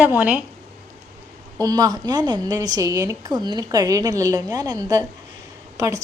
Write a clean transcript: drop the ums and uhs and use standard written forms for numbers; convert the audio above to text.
മോനെ? ഉമ്മ, ഞാൻ എന്തിനു ചെയ്യും? എനിക്കൊന്നിനും കഴിയണില്ലല്ലോ. ഞാൻ എന്താ?